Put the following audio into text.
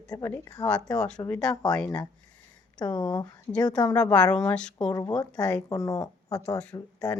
পারি, খাওয়াতে অসুবিধা হয় না। তো যেহেতু আমরা 12 মাস করব, তাই কোনো অত অসুবিধা।